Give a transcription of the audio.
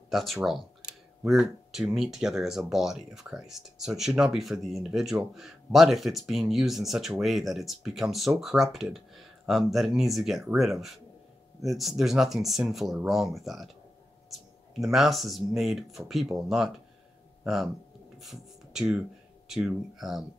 That's wrong. We're to meet together as a body of Christ. So it should not be for the individual, but if it's being used in such a way that it's become so corrupted that it needs to get rid of, there's nothing sinful or wrong with that. The Mass is made for people, not to